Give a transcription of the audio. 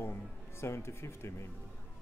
70-50 maybe.